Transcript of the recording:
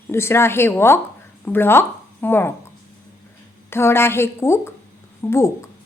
दुसरा आहे walk, block, mock. Third आहे कुक, बुक.